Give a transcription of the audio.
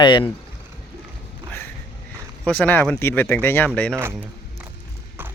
อั่น โฆษณาเพิ่นติดไว้ตั้งแต่ยามใดน้อนี่เนาะ